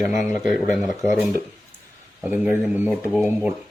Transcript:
കല്യാണങ്ങളൊക്കെ ഇവിടെ നടക്കാറുണ്ട്. അതും കഴിഞ്ഞ് മുന്നോട്ട് പോകുമ്പോൾ.